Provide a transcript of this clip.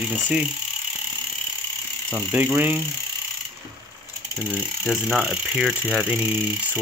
You can see it's on big ring, and it does not appear to have any sort.